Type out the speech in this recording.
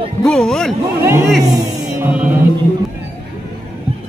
Gol. Yes.